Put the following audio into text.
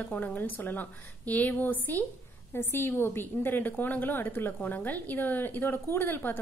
கோணங்கள்னு சொல்லலாம். AOC COB இந்த ரெண்டு கோணங்களும் அடுத்துள்ள கோணங்கள். இதோட கூடுதல் பார்த்தோம்.